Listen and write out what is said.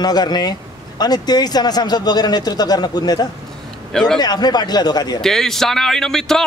नगर्ने अनि 23 जना सांसद बोकेर नेतृत्व गर्न कुद्ने त त्यो पनि आफ्नै पार्टीलाई धोका दिएर। 23 जना होइन मित्र।